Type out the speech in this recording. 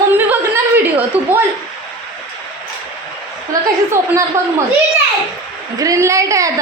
Mummy बघणार video, तू बोल. तुला कशी चोपणार बघ मग. ग्रीन लाईट आहे आता.